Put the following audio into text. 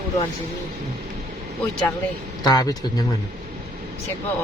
อุดรสิมีโอ้ยจักเลย ตาไปถึงยังไงน่ะ เช็ดบ่